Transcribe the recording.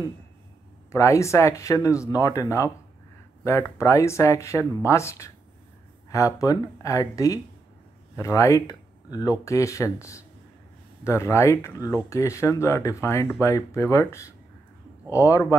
Price action is not enough. That price action must happen at the right locations. The right locations are defined by pivots or